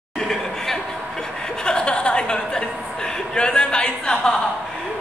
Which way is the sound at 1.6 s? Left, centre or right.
Centre.